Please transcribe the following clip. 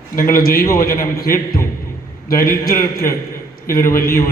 നിങ്ങൾ ദൈവവചനം കേട്ടു. ദരിദ്രർക്ക് ഇതൊരു വലിയ